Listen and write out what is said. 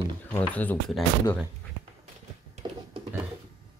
Thôi tôi dùng kiểu này cũng được này. Đây.